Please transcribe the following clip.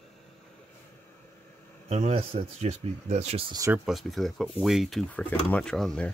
Unless that's just the surplus because I put way too freaking much on there.